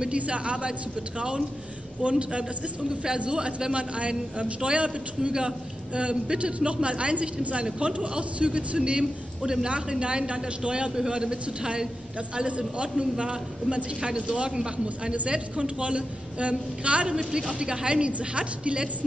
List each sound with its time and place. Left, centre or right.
0.1 s a woman's voice: right
2.0 s a woman's voice: right
9.4 s a woman's voice: right
9.7 s a woman's voice: right
12.4 s a woman's voice: right
14.5 s a woman's voice: right
15.2 s a woman's voice: right